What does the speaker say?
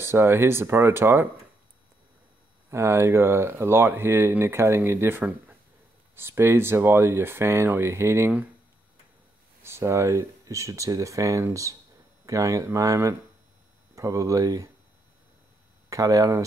So here's the prototype. You got a light here indicating your different speeds of either your fan or your heating. So you should see the fans going at the moment, probably cut out in a